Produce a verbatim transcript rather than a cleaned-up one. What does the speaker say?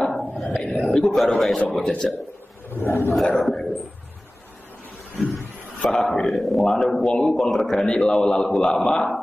Iku baru kayak sapa jajal? Baru. Paham ya? Mulane wong iku kon regani laulal ulama.